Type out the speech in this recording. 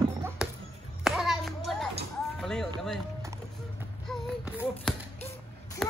Palayo gamay.